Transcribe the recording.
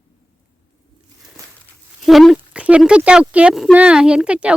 เห็นเขาเจ้าเก็บนะ เห็นเขาเจ้า